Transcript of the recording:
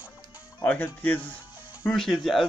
Aber ich hatte dieses Hühnchen sich.